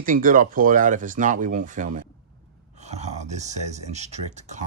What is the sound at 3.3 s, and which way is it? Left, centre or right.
Speech, right.